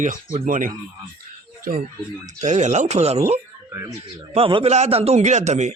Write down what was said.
Good morning. તમે વહેલા ઉઠો તારું હો. પણ હમણાં પેલા આ તો ઊંઘી રહ્યા તમે.